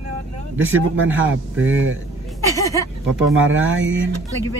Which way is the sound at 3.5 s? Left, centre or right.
Right.